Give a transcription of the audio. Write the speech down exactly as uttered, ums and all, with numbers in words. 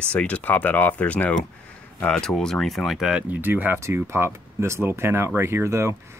So you just pop that off. There's no uh, tools or anything like that. You do have to pop this little pin out right here though.